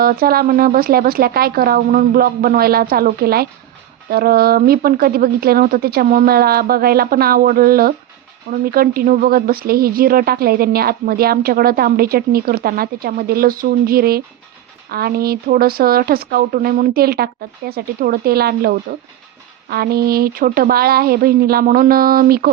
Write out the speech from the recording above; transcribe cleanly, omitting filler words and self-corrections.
चला म्हण बसल्या बसल्या काय करावं म्हणून ब्लॉग बनवायला चालू केला आहे. तर मी पण कधी बघितलं नव्हतं, त्याच्यामुळं मला बघायला पण आवडलं, म्हणून मी कंटिन्यू बघत बसले. ही जिरं टाकलं आहे त्यांनी आतमध्ये. आमच्याकडं तांबडी चटणी करताना त्याच्यामध्ये लसूण, जिरे आणि थोडंसं ठसका उठू नये म्हणून तेल टाकतात, त्यासाठी थोडं तेल आणलं होतं. आणि छोटं बाळ आहे बहिणीला म्हणून मी.